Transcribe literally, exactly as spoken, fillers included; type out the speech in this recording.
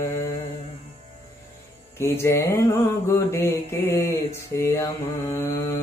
কে যেন গো ডেকেছে আমায়।